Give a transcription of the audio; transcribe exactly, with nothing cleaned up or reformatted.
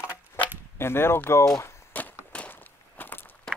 And that'll go.